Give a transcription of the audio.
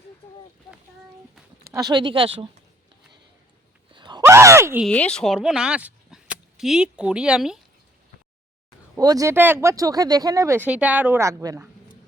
আসো এদিকে আসো। এ সর্বনাশ, কি করি আমি? ও যেটা একবার চোখে দেখে নেবে সেইটা আর ও রাখবে না।